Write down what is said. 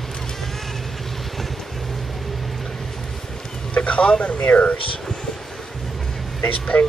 The common mirrors, these pink